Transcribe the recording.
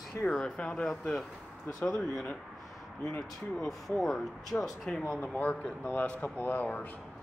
Here, I found out that this other unit, unit 204, just came on the market in the last couple hours.